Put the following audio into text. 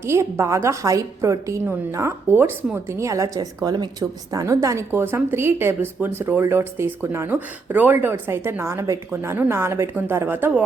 బాగా high protein ఉన్న oats స్మూతీని ఎలా చేసుకోవాలో మీకు చూపిస్తాను. దానికోసం 3 టేబుల్ స్పూన్స్ రోల్డ్ oats తీసుకున్నాను. రోల్డ్ ఓట్స్ అయితే నానబెట్టుకున్నాను. నానబెట్టుకున్న తర్వాత